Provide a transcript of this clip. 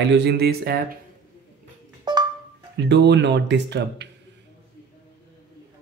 Using this app, do not disturb.